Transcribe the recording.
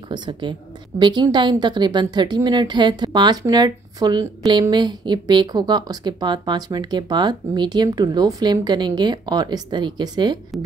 हो सके। Baking time तकरीबन 30 मिनट है। 5 minute full flame में ये बेक होगा, उसके बाद 5 मिनट के बाद medium to low flame करेंगे और इस तरीके से।